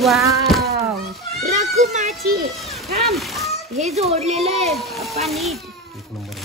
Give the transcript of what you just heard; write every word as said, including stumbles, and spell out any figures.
वाव. रकुमाची थांब, हे जोडलेलं आहे पप्पा नीट. एक नंबर.